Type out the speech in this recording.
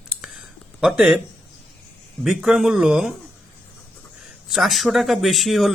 অতএব বিক্রয় মূল্য 400 টাকা বেশি।